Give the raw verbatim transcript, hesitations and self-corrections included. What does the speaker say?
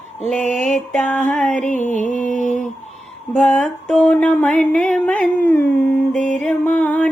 લેતા હરી, ભક્તોના મન મંદિરમાં.